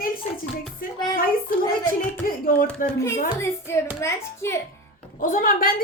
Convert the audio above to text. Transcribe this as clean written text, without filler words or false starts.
Seçeceksin. Kayısılı ve çilekli yoğurtlarımız var. Kayısılı istiyorum ben çünkü. O zaman ben de